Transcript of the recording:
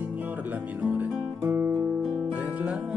Signor, La minore. Per la